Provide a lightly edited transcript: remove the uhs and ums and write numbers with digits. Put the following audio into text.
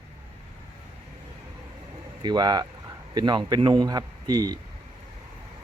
ถือว่าเป็นน้องเป็นนุงครับที่